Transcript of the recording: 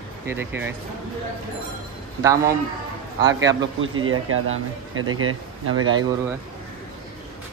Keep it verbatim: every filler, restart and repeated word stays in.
ये देखिए गाइस, दाम वाम आके आप लोग पूछ लीजिएगा क्या दाम है। ये देखिए यहाँ पे गाय गोरू है।